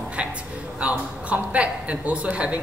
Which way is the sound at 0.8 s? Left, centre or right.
Right.